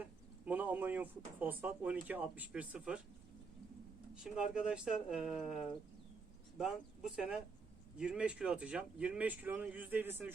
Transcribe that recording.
Monoamonyum fosfat 12-61-0. Şimdi arkadaşlar ben bu sene 25 kilo atacağım. 25 kilonun %50'sini.